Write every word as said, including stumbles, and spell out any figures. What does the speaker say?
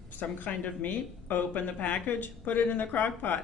some kind of meat, open the package, put it in the crock pot.